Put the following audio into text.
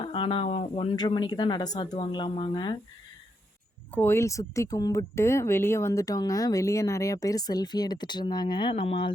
ஆனால் 1:30 மணிக்கு தான் நட சாத்துவாங்களாமாங்க. கோயில் சுற்றி கும்பிட்டு வெளியே வந்துட்டோங்க. வெளியே நிறையா பேர் செல்ஃபி எடுத்துகிட்டு இருந்தாங்க. நம்ம.